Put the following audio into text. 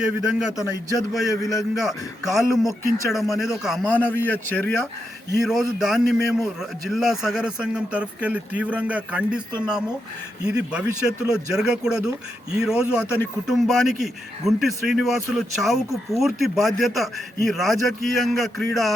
విధంగా తన ఇజ్జత్ పోయే విధంగా కాళ్ళు మొక్కించడం అనేది ఒక అమానవీయ చర్య. ఈరోజు దాన్ని మేము జిల్లా సగర సంఘం తరఫుకెళ్ళి తీవ్రంగా ఖండిస్తున్నాము. ఇది భవిష్యత్తులో జరగకూడదు. ఈరోజు అతని కుటుంబానికి గుంటి శ్రీనివాసులు చావుకు పూర్తి బాధ్యత ఈ రాజకీయంగా క్రీడా.